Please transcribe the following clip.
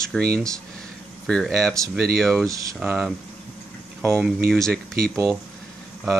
Screens for your apps, videos, home, music, people.